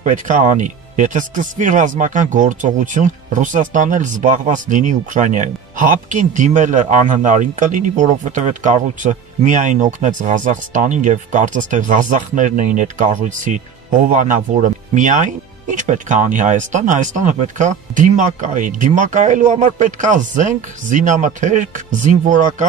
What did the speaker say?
պետք է անի։ Եթե սկսվի ռազմական գործողություն, Ռուսաստանն էլ զբաղված լինի Ուկրաինայում։ ՀԱՊԿ-ին դիմելը անհնարին կլինի, որովհետև այդ կառույցը միայն օգնեց Ղազախստանին եւ կարծես թե ղազախներն էին այդ կառույցի հովանավորը միայն։ Ինչ պետք է անի Հայաստանը։ Հայաստանը պետք է դիմակայի։ Դիմակայելու համար պետք է զենք, զինամթերք, զինվորական։